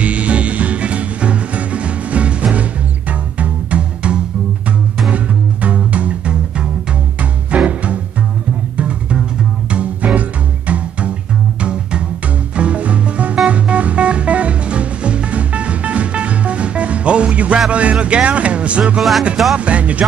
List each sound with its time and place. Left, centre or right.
0.0 s music: right
9.7 s music: right
12.5 s music: right
19.5 s speech: right